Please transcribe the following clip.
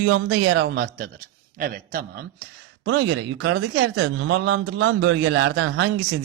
Biyomda yer almaktadır. Evet, tamam. Buna göre yukarıdaki haritada numaralandırılan bölgelerden hangisi